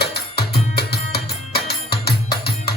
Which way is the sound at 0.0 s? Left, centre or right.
Left.